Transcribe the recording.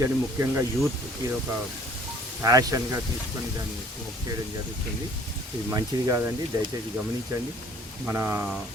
కానీ ముఖ్యంగా యూత్ ఇది ఒక ఫ్యాషన్గా తీసుకొని దాన్ని స్మోక్ చేయడం జరుగుతుంది. ఇది మంచిది కాదండి, దయచేసి గమనించండి. మన.